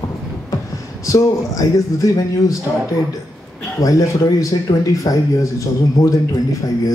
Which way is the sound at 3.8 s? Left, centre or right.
Left.